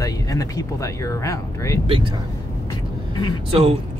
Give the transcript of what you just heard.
and the people that you're around, right? Big time. So